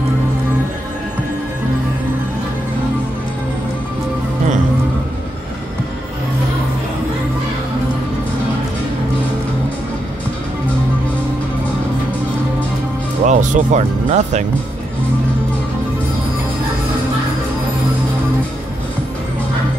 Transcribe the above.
Well, so far nothing.